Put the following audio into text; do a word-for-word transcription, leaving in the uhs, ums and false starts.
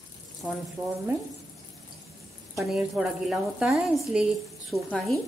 Cornflour में। पनीर थोड़ा गीला होता है इसलिए सूखा ही।